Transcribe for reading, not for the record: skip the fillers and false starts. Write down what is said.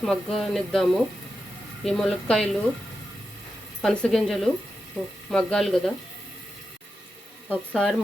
మగ్గనిద్దాము. ఈ ములక్కాయలు పనస గింజలు మగ్గాలి కదా. ఒకసారి.